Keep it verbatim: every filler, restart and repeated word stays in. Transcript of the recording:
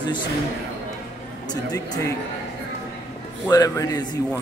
Position to dictate whatever it is he wants.